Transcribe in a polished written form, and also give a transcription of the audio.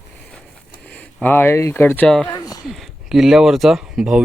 हा आहे इकडच्या किल्ल्यावरचा भव्य.